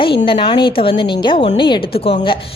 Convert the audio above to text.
இந்த நாணயத்தை வந்து நீங்கள் ஒன்று எடுத்துக்கோங்க.